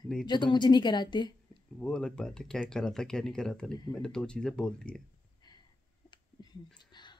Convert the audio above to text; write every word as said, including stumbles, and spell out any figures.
जो तुम नहीं तो मैंने, मुझे नहीं कराते। वो अलग बात है क्या कराता क्या नहीं कराता, लेकिन मैंने दो चीज़ें बोल दी है।